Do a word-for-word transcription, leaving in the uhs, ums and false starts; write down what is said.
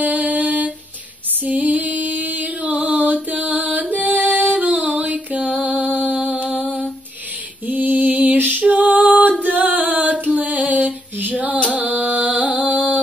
Sirota devojka, iš odatle žale.